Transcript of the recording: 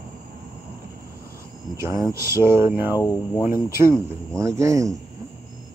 The Giants are now 1-2. They won a game.